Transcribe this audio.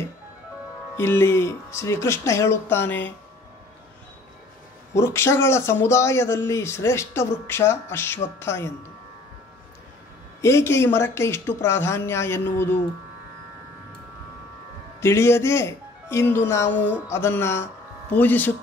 ಇಲ್ಲಿ ಶ್ರೀಕೃಷ್ಣ ಹೇಳುತ್ತಾನೆ, ವೃಕ್ಷಗಳ ಸಮುದಾಯದಲ್ಲಿ ಶ್ರೇಷ್ಠ ವೃಕ್ಷ ಅಶ್ವತ್ಥ ಎಂದು. ಏಕೆ ಈ ಮರಕ್ಕೆ ಇಷ್ಟು ಪ್ರಾಧಾನ್ಯ ಎನ್ನುವುದು ತಿಳಿಯದೇ ಇಂದು ನಾವು ಅದನ್ನು ಪೂಜಿಸುತ್ತ.